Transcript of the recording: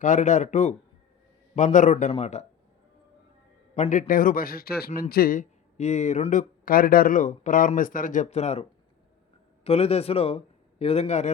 Corridor 2 Bandar road అనమాట. Pandit Nehru bus station నుంచి ఈ రెండు కారిడార్లు ప్రారంభిస్తారని చెప్తున్నారు. తొలి దశలో ఈ విధంగా.